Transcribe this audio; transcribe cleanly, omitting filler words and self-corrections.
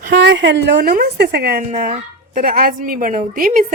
हाय, hello, नमस्ते सगळ्यांना. तर आज मी बनवते मिसळ.